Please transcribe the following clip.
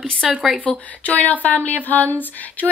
Be so grateful. Join our family of Huns.